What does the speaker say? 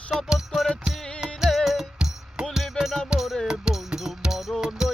শপথ করেছিলে, ভুলিবে না মোরে বন্ধু মরণ।